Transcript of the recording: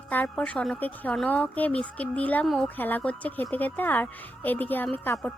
তারপর সনকে বিস্কিট দিলাম, ও খেলা করছে খেতে খেতে। আর এদিকে আমি কাপড়।